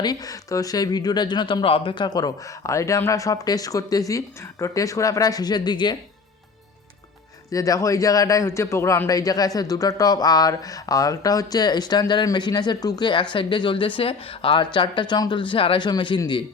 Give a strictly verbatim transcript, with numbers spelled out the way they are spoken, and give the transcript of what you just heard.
তো সেই ভিডিওটার জন্য তোমরা অপেক্ষা করো। আর এটা আমরা সব টেস্ট করতেছি, তো টেস্ট করা প্রায় শেষের দিকে। যে দেখো এই জায়গাটায় হচ্ছে প্রোগ্রামটা, এই জায়গায় আছে দুটো টপ আর একটা হচ্ছে স্ট্যান্ডার্ডের মেশিন আছে টুকে এক সাইড দিয়ে চলতেছে, আর চারটা চং চলতেছে আড়াইশো মেশিন দিয়ে।